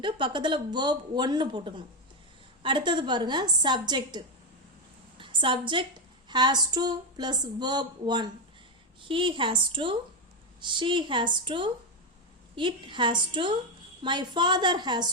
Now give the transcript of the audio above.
பக்கத்தில் வேர்ப் ஒன்று போட்டுக்கணும். அடுத்தது பாருங்க, subject. Subject has to plus verb one. He has to, she has to, it has to, my father has.